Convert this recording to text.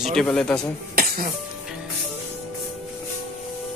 Vegetable यता छ।